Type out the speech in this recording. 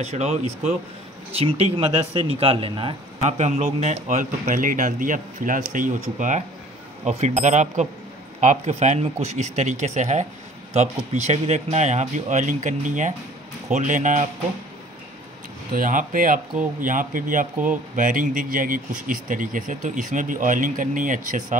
कचरा हो इसको चिमटी की मदद से निकाल लेना है। यहाँ पे हम लोग ने ऑयल तो पहले ही डाल दिया, फिलहाल सही हो चुका है। और फिर अगर आपके फ़ैन में कुछ इस तरीके से है तो आपको पीछे भी देखना है, यहाँ भी ऑयलिंग करनी है, खोल लेना है आपको। तो यहाँ पे भी आपको बैरिंग दिख जाएगी कुछ इस तरीके से, तो इसमें भी ऑयलिंग करनी है अच्छे से।